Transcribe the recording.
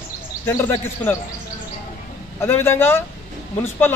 Tender దక్కించుకున్నారు. అదేవిధంగా municipal